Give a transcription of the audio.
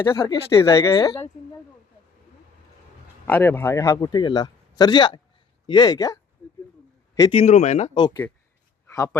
याच्यासारखे स्टेज आहे का हे? Single single room. अरे भाई, हा कुठे गेला? सरजी, ये आहे क्या? हे तीन रूम आहे ना? ओके. हा.